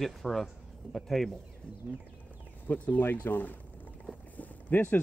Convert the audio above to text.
It for a table. Put some legs on it. This is